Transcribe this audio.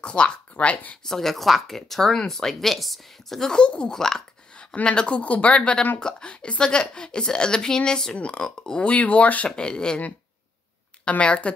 Clock, right? It's like a clock. It turns like this. It's like a cuckoo clock. I'm not a cuckoo bird, but it's the penis, we worship it in America.